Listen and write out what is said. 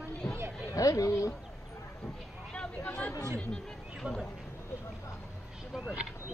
Amy.